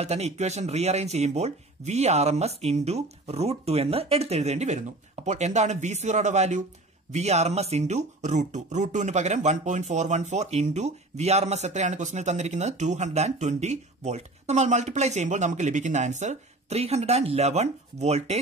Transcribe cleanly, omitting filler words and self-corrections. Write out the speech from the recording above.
തന്നെ equation rearrange ചെയ്യുമ്പോൾ VRMS into √2 എന്ന് എടുത്തെഴുതേണ്ടി വരുന്നു. അപ്പോൾ എന്താണ് V0യുടെ value? VRMS into √2. √2-ന് പകരം 1.414 into VRMS എത്രയാണ് ക്വസ്റ്റിനിൽ തന്നിരിക്കുന്നത്? 220 വോൾട്ട്. നമ്മൾ മൾട്ടിപ്ലൈ ചെയ്യുമ്പോൾ നമുക്ക് ലഭിക്കുന്ന ആൻസർ 311 വോൾട്ടേജ്.